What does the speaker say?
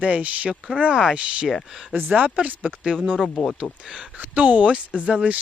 Дещо краще за перспективну роботу. Хтось залишає.